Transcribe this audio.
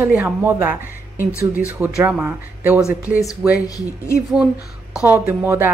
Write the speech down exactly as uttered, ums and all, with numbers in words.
Her mother into this whole drama. There was a place where he even called the mother.